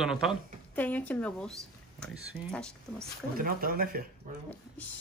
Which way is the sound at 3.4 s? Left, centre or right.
Right.